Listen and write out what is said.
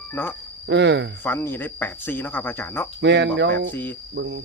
เนาะ เออ ฝันนี่ได้ 84 เนาะครับอาจารย์เนาะ แม่น เพิ่บอก เดี๋ยว 84 เบิ่ง